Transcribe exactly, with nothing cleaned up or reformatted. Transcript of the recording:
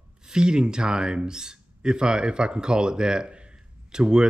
feeding times, if I if I can call it that, to where